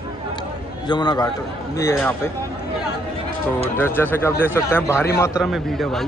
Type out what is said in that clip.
यमुना घाट भी है यहाँ पे। तो जैसे कि आप देख सकते हैं भारी मात्रा में भीड़ है भाई।